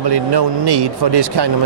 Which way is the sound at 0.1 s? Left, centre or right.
Right.